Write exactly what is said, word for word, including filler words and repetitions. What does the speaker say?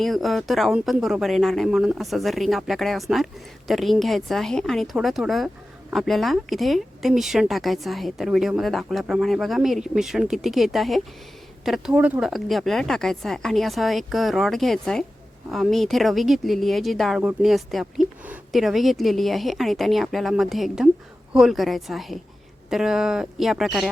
तो राऊंड पण बरोबर येणार नाही. म्हणून असं जर रिंग आपल्याकडे असणार तर रिंग घ्यायचं आहे आणि थोडं थोडं आपल्याला इथे ते मिश्रण टाकायचं आहे. तर व्हिडिओमध्ये दाखवल्याप्रमाणे बघा मी मिश्रण किती घेत आहे, तर थोडं थोडं अगदी आपल्याला टाकायचं आहे. आणि असा एक रॉड घ्यायचा आहे. मी इथे रवी घेतलेली आहे, जी डाळ घोटणी असते आपली, ती रवी घेतलेली आहे आणि त्यांनी आपल्याला मध्ये एकदम होल करायचं आहे. तर या प्रकारे.